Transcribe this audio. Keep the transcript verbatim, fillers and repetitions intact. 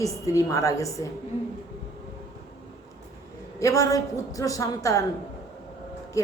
স্ত্রী মারা গেছে। এবার ওই পুত্র সন্তানকে।